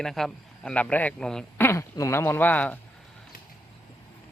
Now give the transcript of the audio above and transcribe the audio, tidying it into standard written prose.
นะครับ อันดับแรกหนุ่ม หนุ่มน้ำมนต์ว่า